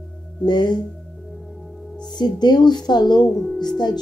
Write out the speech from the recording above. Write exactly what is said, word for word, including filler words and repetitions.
né? Se Deus falou, está